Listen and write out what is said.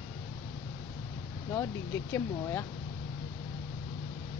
No ndingĩkĩmoya.